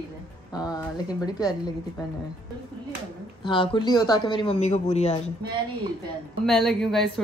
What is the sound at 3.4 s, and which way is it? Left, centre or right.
A man's voice, centre.